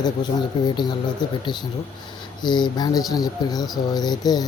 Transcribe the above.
అయితే కూర్చోమని చెప్పి వెయిటింగ్ హాల్లో అయితే పెట్టేసిండ్రు. ఈ బ్యాండ్ ఇచ్చిన చెప్పారు కదా, సో ఇదైతే.